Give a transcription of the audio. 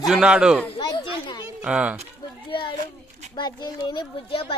బుజ్జున్నాడు. బజ్జున్నాడు. బుజ్జివాడు బజ్జీలు తిని బుజ్జ.